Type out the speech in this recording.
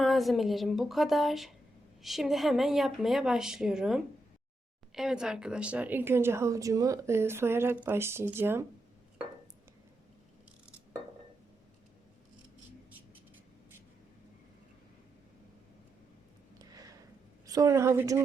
Malzemelerim bu kadar. Şimdi hemen yapmaya başlıyorum. Evet arkadaşlar, ilk önce havucumu soyarak başlayacağım. Sonra havucumu